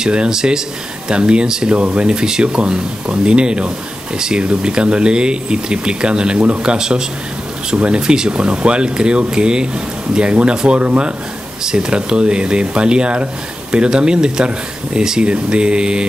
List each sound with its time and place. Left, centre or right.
0.0 s speech: centre
11.6 s speech: centre